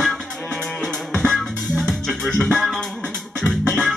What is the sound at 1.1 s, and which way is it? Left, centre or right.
Music, centre.